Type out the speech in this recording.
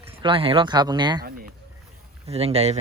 ลองให้ลองขับเบิ่งแหน่ เอานี่ เป็นจั่งใด